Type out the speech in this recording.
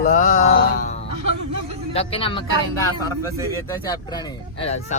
ഇതൊക്കെ നമുക്കറിയാം, surface ഏരിയത്തെ chapter ആണ്. അല്ല.